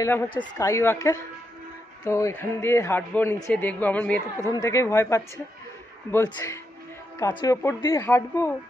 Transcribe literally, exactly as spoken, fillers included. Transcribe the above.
এলাম হচ্ছে স্কাই ওয়াকে। তো এখান দিয়ে হাঁটবো, নিচে দেখবো। আমার মেয়ে তো প্রথম থেকেই ভয় পাচ্ছে, বলছে কাচের ওপর দিয়ে হাঁটবো।